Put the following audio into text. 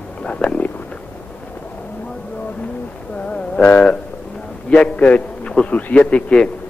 بعضا می بود. یک خصوصیتی که.